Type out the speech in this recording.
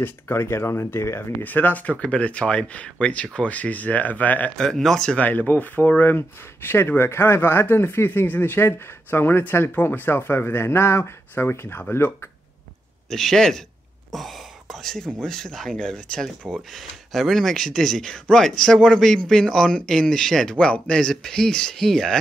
Just got to get on and do it, haven't you? So that's took a bit of time, which of course is not available for shed work. However, I have done a few things in the shed, so I'm going to teleport myself over there now so we can have a look. The shed. Oh, God, it's even worse with the hangover. Teleport. It really makes you dizzy. Right, so what have we been on in the shed? Well, there's a piece here.